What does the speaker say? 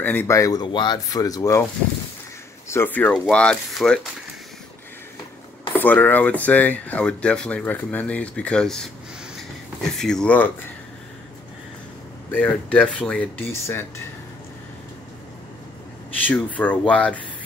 Anybody with a wide foot as well. So if you're a wide footer, I would say, I would definitely recommend these, because if you look, they are definitely a decent shoe for a wide